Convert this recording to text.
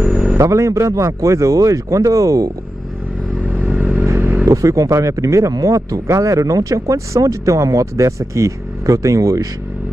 Tava lembrando uma coisa hoje, quando eu fui comprar minha primeira moto, galera, eu não tinha condição de ter uma moto dessa aqui que eu tenho hoje.